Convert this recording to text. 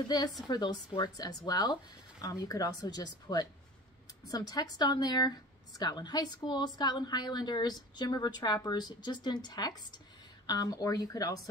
This for those sports as well. You could also just put some text on there, Scotlynn High School, Scotlynn Highlanders, Jim River Trappers, just in text. Or you could also